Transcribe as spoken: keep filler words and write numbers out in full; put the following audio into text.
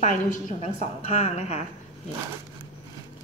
ปลายนิ้วชี้ของทั้งสองข้างนะคะนี่